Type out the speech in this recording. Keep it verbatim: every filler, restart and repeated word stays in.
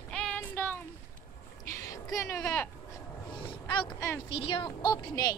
En dan kunnen we ook een video opnemen.